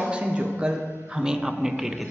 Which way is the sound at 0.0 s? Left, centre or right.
Right.